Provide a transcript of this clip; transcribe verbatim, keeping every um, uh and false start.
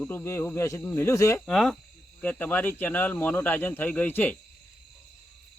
યુટ્યુબે એવું મેસેજ મેલ્યું છે હા કે તમારી ચેનલ મોનોટાઇઝન થઈ ગઈ છે.